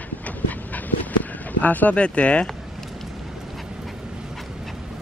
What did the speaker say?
遊べて。